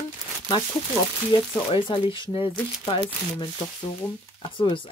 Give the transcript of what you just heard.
Mal gucken, ob die jetzt so äußerlich schnell sichtbar ist. Moment, doch so rum. Ach so, ist